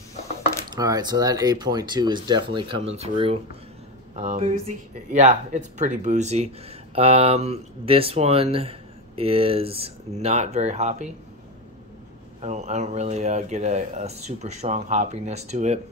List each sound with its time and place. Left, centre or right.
0.7 s speech: centre
12.4 s speech: right